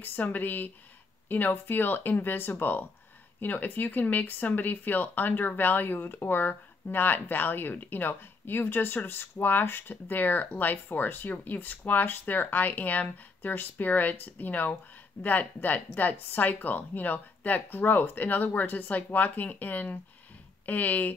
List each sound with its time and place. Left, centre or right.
0.0 s speech: left